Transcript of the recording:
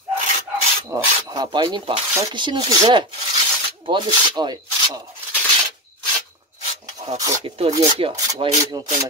Ó, rapar e limpar. Só que se não quiser, pode, ó, ó. Rapou aqui todinho aqui, ó. Vai juntando.